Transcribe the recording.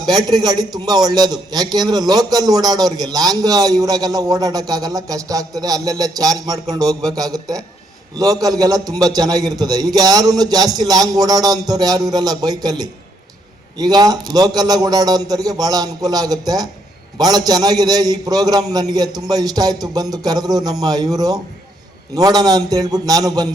Battery ಗಾಡಿ ತುಂಬ ಒಳ್ಳೆಯದು. ಯಾಕೆಂದರೆ ಲೋಕಲ್ ಓಡಾಡೋರಿಗೆ, ಲಾಂಗ್ ಇವರಾಗೆಲ್ಲ ಓಡಾಡೋಕ್ಕಾಗಲ್ಲ, ಕಷ್ಟ ಆಗ್ತದೆ. ಅಲ್ಲಲ್ಲೇ ಚಾರ್ಜ್ ಮಾಡ್ಕೊಂಡು ಹೋಗ್ಬೇಕಾಗುತ್ತೆ. ಲೋಕಲ್ಗೆಲ್ಲ ತುಂಬ ಚೆನ್ನಾಗಿರ್ತದೆ. ಈಗ ಯಾರೂ ಜಾಸ್ತಿ ಲಾಂಗ್ ಓಡಾಡೋ ಅಂಥವ್ರು ಯಾರು ಇರಲ್ಲ ಬೈಕಲ್ಲಿ. ಈಗ ಲೋಕಲಾಗಿ ಓಡಾಡೋ ಅಂಥವ್ರಿಗೆ ಭಾಳ ಅನುಕೂಲ ಆಗುತ್ತೆ. ಭಾಳ ಚೆನ್ನಾಗಿದೆ ಈ ಪ್ರೋಗ್ರಾಮ್. ನನಗೆ ತುಂಬ ಇಷ್ಟ ಆಯಿತು. ಬಂದು ಕರೆದ್ರು ನಮ್ಮ ಇವರು, ನೋಡೋಣ ಅಂತ ಹೇಳ್ಬಿಟ್ಟು ನಾನು ಬಂದೆ.